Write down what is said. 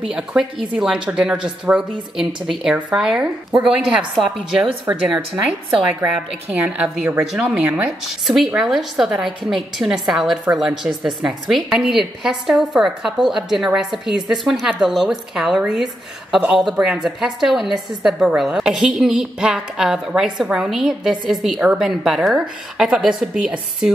Be a quick, easy lunch or dinner. Just throw these into the air fryer. We're going to have Sloppy Joe's for dinner tonight, so I grabbed a can of the original Manwich. Sweet relish so that I can make tuna salad for lunches this next week. I needed pesto for a couple of dinner recipes. This one had the lowest calories of all the brands of pesto, and this is the Barilla. A heat and eat pack of rice-a-roni. This is the Urban Butter. I thought this would be a